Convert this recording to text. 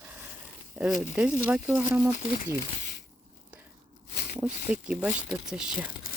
Десь 2 кілограма плодів. Ось такі, бачите, це ще.